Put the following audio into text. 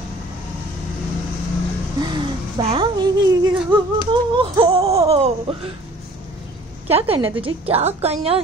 Bye. क्या करना है तुझे, क्या करना?